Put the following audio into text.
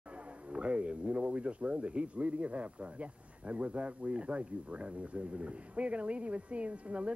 Hey, and you know what we just learned? The Heat's leading at halftime. Yes. And with that, we thank you for having us in the news. We are going to leave you with scenes from the